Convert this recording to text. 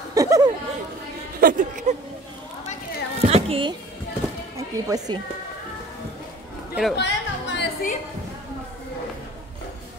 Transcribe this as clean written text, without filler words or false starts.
Aquí. Aquí, pues sí. Pero... Poema, voy a decir.